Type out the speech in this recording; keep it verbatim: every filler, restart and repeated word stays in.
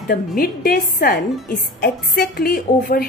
The midday sun is exactly over.